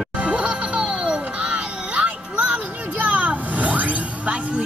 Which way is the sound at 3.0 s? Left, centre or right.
Right.